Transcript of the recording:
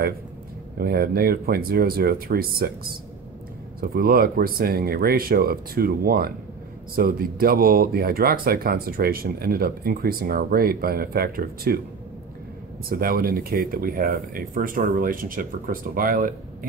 And we have negative 0.0036. So if we look, we're seeing a ratio of 2 to 1. So the hydroxide concentration ended up increasing our rate by a factor of 2. And so that would indicate that we have a first order relationship for crystal violet.